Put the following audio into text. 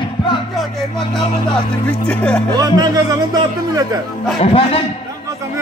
Yok yok, elma kalmadı artık, bitti. Ulan ben kazandım, dağıttım millete. Efendim? Ben kazandım.